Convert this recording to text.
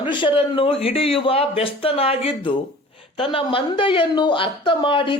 ಮನುಷ್ಯರನ್ನು ಹಿಡಿಯುವ ಬೆಸ್ತನಾಗಿದ್ದು ತನ್ನ ಮಂದೆಯನ್ನು ಅರ್ಥ ಮಾಡಿ.